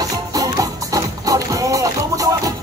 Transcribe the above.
거리네. 너무 좋아.